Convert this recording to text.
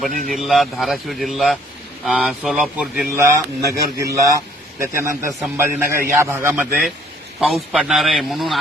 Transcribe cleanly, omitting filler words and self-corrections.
परभणी जिल्हा, धाराशिव जिल्हा, सोलापूर जिल्हा, नगर जिल्हा, त्याच्यानंतर संभाजीनगर या भागामध्ये पाऊस पडणार आहे. म्हणून.